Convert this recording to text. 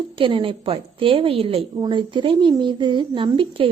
நினைப்பாய். தேவையில்லை. உனது திறமை மீது நம்பிக்கை.